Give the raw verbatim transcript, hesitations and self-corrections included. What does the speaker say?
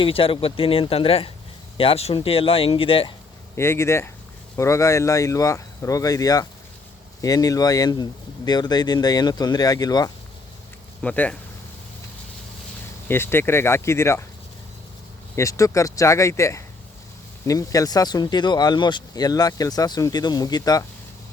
ವಿಚಾರಕ್ಕೆ ಬರ್ತೀನಿ ಅಂತಂದರೆ, ಯಾರು ಶುಂಠಿ ಎಲ್ಲ ಹೆಂಗಿದೆ, ಹೇಗಿದೆ, ರೋಗ ಎಲ್ಲ ಇಲ್ವಾ, ರೋಗ ಇದೆಯಾ, ಏನಿಲ್ವಾ, ಏನು ದೇವ್ರ ದಯದಿಂದ ಏನೂ ತೊಂದರೆ ಆಗಿಲ್ವಾ, ಮತ್ತು ಎಷ್ಟು ಎಕರೆಗೆ ಹಾಕಿದ್ದೀರಾ, ಎಷ್ಟು ಖರ್ಚಾಗೈತೆ, ನಿಮ್ಮ ಕೆಲಸ ಶುಂಠಿದು ಆಲ್ಮೋಸ್ಟ್ ಎಲ್ಲ ಕೆಲಸ ಶುಂಠಿದು ಮುಗೀತಾ.